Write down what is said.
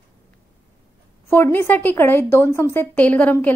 फोडणीसाठी कढईत 2 चमचे तेल गरम केलं.